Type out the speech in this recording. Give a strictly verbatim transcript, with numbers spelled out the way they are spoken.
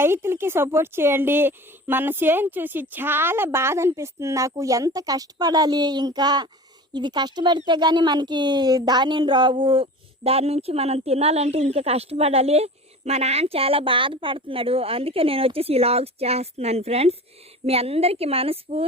రైతులకి సపోర్ట్ చేయండి. మన చేను చూసి చాలా బాధ అనిపిస్తుంది నాకు. ఎంత కష్టపడాలి ఇంకా, ఇది కష్టపడితే కానీ మనకి ధాన్యం రావు. దాని నుంచి మనం తినాలంటే ఇంకా కష్టపడాలి. మా నాన్న చాలా బాధపడుతున్నాడు. అందుకే నేను వచ్చేసి ఈ లాగ్స్ చేస్తున్నాను ఫ్రెండ్స్. మీ అందరికీ మనస్ఫూర్తి.